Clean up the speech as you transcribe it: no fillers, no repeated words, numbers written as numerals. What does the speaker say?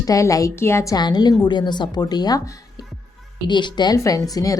ഇഷ്ടമായി ലൈക്ക് ചെയ്യുക, ചാനലും കൂടി ഒന്ന് സപ്പോർട്ട് ചെയ്യുക. വീഡിയോ ഇഷ്ടമായാൽ ഫ്രണ്ട്സിന്.